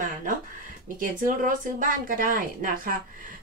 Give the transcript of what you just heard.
เนาะมีเกณฑ์ซื้อรถซื้อบ้านก็ได้นะคะ